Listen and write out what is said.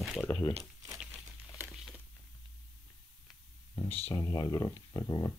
Aika hyvin. Jossain laituri.